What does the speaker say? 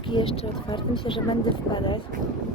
Jeszcze otwarte, myślę, że będę wpadać.